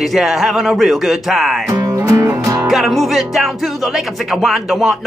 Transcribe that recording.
Yeah, having a real good time. Gotta move it down to the lake. I'm sick of wine, don't want no.